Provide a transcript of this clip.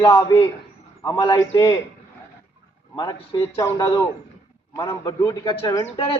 అవి అమలైతే మనకు స్వేచ్ఛ ఉండదు. మనం డ్యూటీకి వచ్చిన వెంటనే.